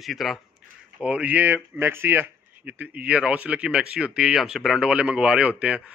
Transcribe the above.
इसी तरह। और ये मैक्सी है, ये राव सिल्क की मैक्सी होती है, ये हमसे ब्रांडों वाले मंगवा रहे होते हैं।